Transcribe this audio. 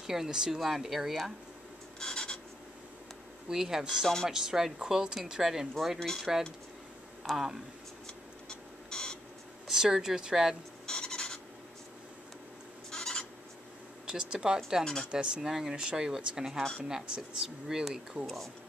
Here in the Siouxland area. We have so much thread, quilting thread, embroidery thread, serger thread. Just about done with this, and then I'm going to show you what's going to happen next. It's really cool.